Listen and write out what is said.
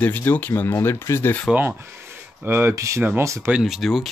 Des vidéos qui m'a demandé le plus d'efforts. Et puis finalement, c'est pas une vidéo qui